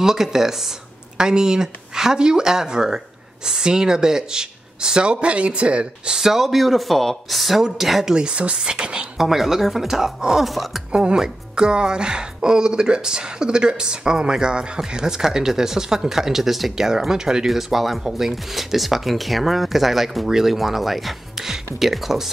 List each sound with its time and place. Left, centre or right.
0.0 s speech: centre
6.1 s speech: centre
9.2 s speech: centre
10.9 s speech: centre